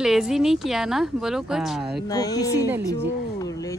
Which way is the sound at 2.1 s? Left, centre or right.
Centre.